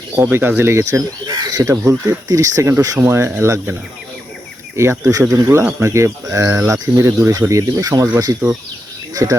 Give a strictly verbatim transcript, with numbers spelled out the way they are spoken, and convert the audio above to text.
কবে কাজে লেগেছেন, সেটা ভুলতে তিরিশ সেকেন্ডের সময় লাগবে না। এই আত্মীয় স্বজনগুলো আপনাকে আহ, লাথি মেরে দূরে সরিয়ে দেবে। সমাজবাসী তো সেটা।